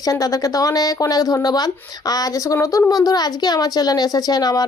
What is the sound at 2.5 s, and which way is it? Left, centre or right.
A woman's voice, left.